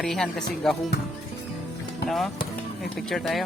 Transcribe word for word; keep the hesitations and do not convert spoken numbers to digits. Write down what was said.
Rihan kasi gahom. No? May picture tayo.